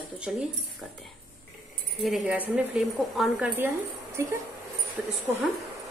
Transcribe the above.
तो चलिए करते हैं। ये देखिए गाइस, हमने फ्लेम को ऑन कर दिया है, ठीक है। तो इसको हम